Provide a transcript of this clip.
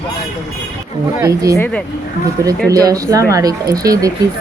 তো এই যে ভিতরে চলে আসলাম, আর এসেই দেখি।